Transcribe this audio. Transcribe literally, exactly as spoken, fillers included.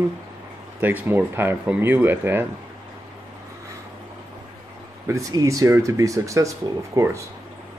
Takes more time from you at the end. But it's easier to be successful, of course.